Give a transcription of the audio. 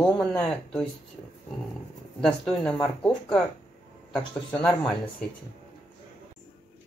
Ломаная, то есть достойная морковка, так что все нормально с этим.